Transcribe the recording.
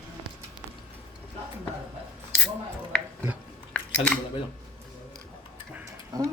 Salin mo na ba yun?